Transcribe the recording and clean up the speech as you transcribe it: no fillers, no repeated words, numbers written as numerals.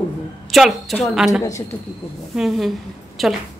চল চল, আর না। ঠিক আছে, তো কি করবো? হুম হুম, চলো।